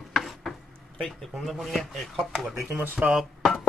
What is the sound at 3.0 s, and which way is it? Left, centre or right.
Speech, centre.